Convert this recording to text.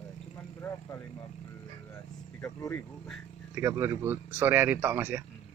Cuman berapa? 15, 30 ribu. 30.000 sore hari tok, Mas, ya.